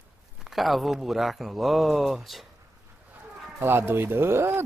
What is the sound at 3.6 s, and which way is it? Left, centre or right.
Speech, right.